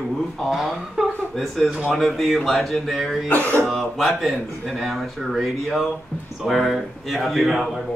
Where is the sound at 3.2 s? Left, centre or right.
Left.